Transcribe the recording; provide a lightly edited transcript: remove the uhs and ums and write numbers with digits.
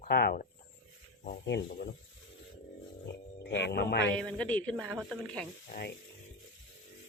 ข้าวนะ มองเห็นผมไม่รู้ เนี่ยแทงมาใหม่ ลไปมันก็ดีดขึ้นมาเพราะต้นมันแข็ง ใช่